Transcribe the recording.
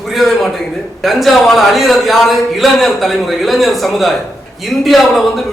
புரியவே மாட்டேங்குது. கஞ்சாவால அழியிறது யாரு? இளைஞர் தலைமுறை, இளைஞர் சமுதாயம். இந்தியாவுல வந்து